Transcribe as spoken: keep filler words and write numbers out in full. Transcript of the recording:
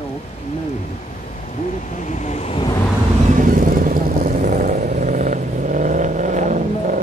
Million due to COVID nineteen.